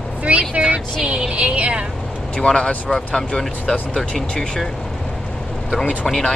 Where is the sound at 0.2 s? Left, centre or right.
Right.